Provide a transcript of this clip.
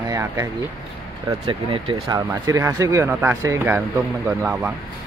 Akeh iki rezekine Dek Salma. Ciri khasnya kuwi ana tase gantung nang nggon lawang.